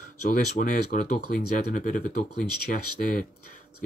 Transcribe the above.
So this one here's got a duckling's head and a bit of a duckling's chest here. To